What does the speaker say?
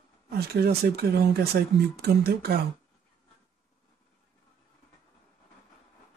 Acho que eu já sei porque ela não quer sair comigo, porque eu não tenho carro.